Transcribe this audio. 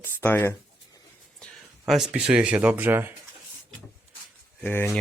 Odstaje. Ale spisuje się dobrze. Nie.